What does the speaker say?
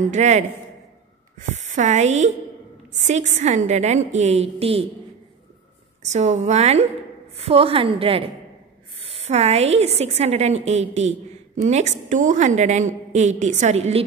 100, 5, 680. So 1, 400, 5, 680. Next 280, sorry,